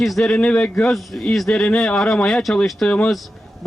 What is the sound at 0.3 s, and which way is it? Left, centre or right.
A man's voice, centre.